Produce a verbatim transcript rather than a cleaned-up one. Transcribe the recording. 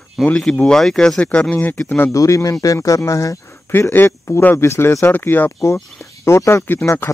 मूली की बुआई कैसे करनी है, कितना दूरी मेंटेन करना है, फिर एक पूरा विश्लेषण की आपको टोटल कितना खर्च।